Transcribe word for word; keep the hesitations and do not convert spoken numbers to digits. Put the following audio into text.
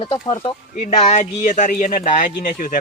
નતો ફરતો. ઈ ડાયાજી તારી એને ડાયાજીને શું છે?